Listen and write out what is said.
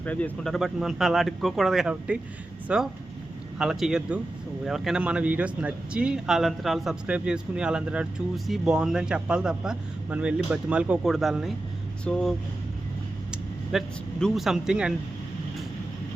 చేసుకుంటారు. బట్ మనం అలా అడుక్కోకూడదు కాబట్టి సో అలా చేయొద్దు. సో ఎవరికైనా మన వీడియోస్ నచ్చి వాళ్ళంతట వాళ్ళు సబ్స్క్రైబ్ చేసుకుని వాళ్ళంతట వాళ్ళు చూసి బాగుందని చెప్పాలి తప్ప మనం వెళ్ళి బతిమాలుకోకూడదు వాళ్ళని. So let's do something and.